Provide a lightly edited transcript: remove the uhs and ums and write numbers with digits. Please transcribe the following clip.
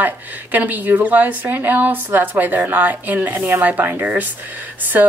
Going to be utilized right now, so that's why they're not in any of my binders. So.